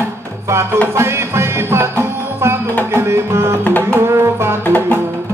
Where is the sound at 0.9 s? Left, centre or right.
Right.